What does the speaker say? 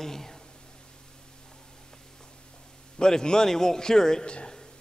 But if money won't cure it,